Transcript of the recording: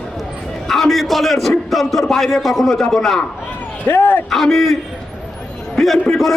আমি দলের সিদ্ধান্তের বাইরে কখনো যাব না। আমি বিএনপি করে।